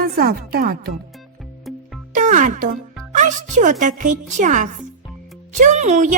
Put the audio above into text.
Сказав тато. Тато, а що таке час? Чому я